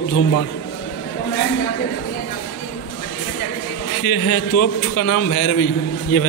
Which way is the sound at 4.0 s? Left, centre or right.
Left.